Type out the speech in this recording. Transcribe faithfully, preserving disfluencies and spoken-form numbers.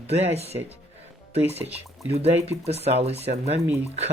десять тисяч людей підписалося на мій канал.